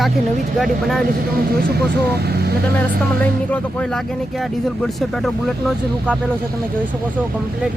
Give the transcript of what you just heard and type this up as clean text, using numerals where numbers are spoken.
આખી નવી જ ગાડી બનાવેલી છે, તમે જોઈ શકો છો. અને તમે રસ્તામાં લઈને નીકળો તો કોઈ લાગે નહીં કે આ ડીઝલ બુલેટ છે, પેટ્રોલ બુલેટનો જ લુક આપેલો છે. તમે જોઈ શકો છો કમ્પ્લીટ.